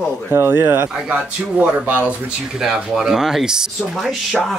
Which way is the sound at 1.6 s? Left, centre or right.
Right.